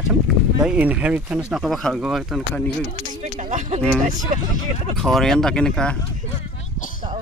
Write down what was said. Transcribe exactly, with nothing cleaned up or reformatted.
The Inheritance nakoba khalgo tan kani Korean dakene ka.